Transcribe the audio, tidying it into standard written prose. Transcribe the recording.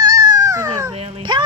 Look at belly.